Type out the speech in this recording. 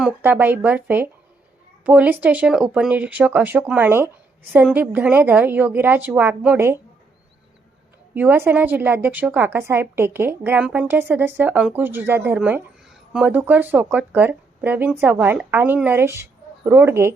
Muktabai Barfe, police station उपनिरीक्षक अशोक माने, संदीप धणेधर, योगीराज वाघमोडे, युवासेना जिल्हाध्यक्ष काकासाहेब टेके, ग्रामपंचायत सदस्य अंकुश जिजा धर्मे, मधुकर सोकटकर, प्रवीण चव्हाण आणि नरेश रोडगे.